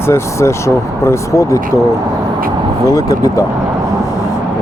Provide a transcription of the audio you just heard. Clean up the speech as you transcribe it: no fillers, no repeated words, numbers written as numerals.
Це все, що відбувається, то велика біда.